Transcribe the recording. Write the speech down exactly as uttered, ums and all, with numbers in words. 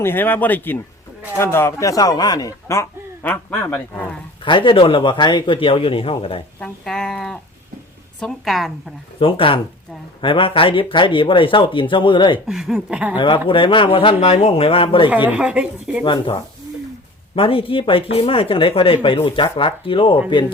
นี่ให้ว่าบ่ได้กินวันดอกแต่เช้ามานี่เนาะอ่ะมาบัดนี้ขายแต่โดนแล้วบ่ขายก๋วยเตี๋ยวอยู่นี่เฮาก็ได้ ตั้งแต่สงกรานต์พุ่นน่ะ สงกรานต์ จ้ะ ให้ว่าขายดิบขายดีบ่ได้เศร้าตีนเศร้ามือเลย ให้ว่าผู้ใดมาบ่ทันบ่ายโมงให้ว่าบ่ได้กิน บ่ได้กิน วันเถอะมานี่ที่ไปที่มาจังไดค่อยได้ไปรู้จักหลักกิโลเปลี่ยน